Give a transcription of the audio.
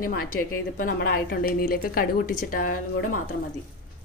ഇനി മാറ്റി വയ്ക്കുക. ഇതിപ്പോൾ നമ്മുടെ ആയിട്ടുണ്ട്. ഇനിയിലേക്ക് കടുക് പൊട്ടിച്ചിട്ടാലും കൂടെ മാത്രം മതി.